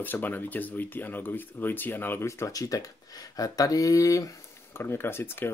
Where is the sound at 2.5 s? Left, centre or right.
Left.